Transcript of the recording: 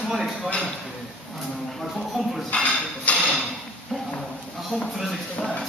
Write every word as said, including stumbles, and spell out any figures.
こまで関われなくて、あの、まあ、本プロジェクトが結構あの、まあ、本プロジェクトが。